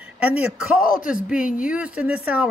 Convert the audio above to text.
And the occult is being used in this hour.